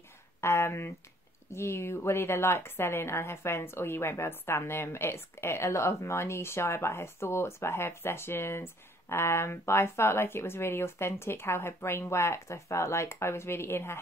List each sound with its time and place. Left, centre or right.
0.4 s a woman's voice: left